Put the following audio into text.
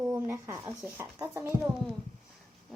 มนะคะ โอเคค่ะ ก็จะไม่ลง